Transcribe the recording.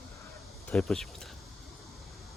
더 예뻐집니다.